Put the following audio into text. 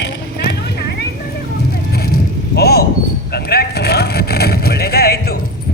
ನಾನು ನಾಳೆಯಿಂದಾನೇ ಹೋಗ್ಬೇಕು. ಓ, ಕಂಗ್ರಾಟ್ಸ್ ಸುಮಾ, ಒಳ್ಳೇದೇ ಆಯ್ತು.